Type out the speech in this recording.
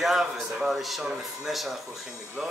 ודבר ראשון, לפני שאנחנו הולכים לגלוש.